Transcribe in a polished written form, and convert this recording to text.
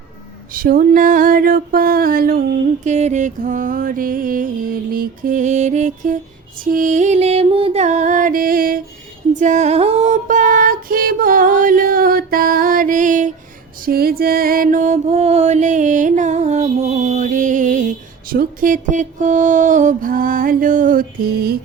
সোনার পালঙ্কের ঘরে লিখে রেখে ছিলে মুদারে, যাও পাখি বলো তারে, সে যেন ভোলে না মোরে, সুখে থেকো ভালো থেকো।